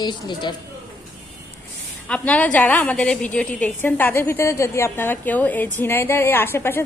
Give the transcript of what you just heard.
23 litre. আপনারা যারা আমাদের এই ভিডিওটি দেখছেন তাদের ভিতরে যদি আপনারা কেউ এই ঝিনাইদহের এই আশেপাশে